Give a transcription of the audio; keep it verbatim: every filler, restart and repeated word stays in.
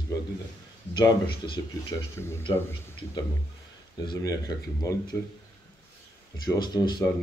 Godina, džabe što se pričešćujemo, džabe što čitamo, ne znam ja kakve molitve. Znači, osnovnu stvar.